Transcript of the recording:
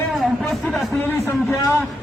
उपस्थित असलेली संख्या.